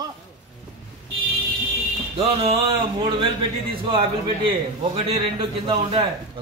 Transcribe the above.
దోను 3000 పెట్టి తీసుకో, ఆపిల్ పెట్టి 1 2 కింద ఉండే.